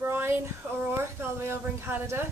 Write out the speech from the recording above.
Brian O'Rourke, all the way over in Canada.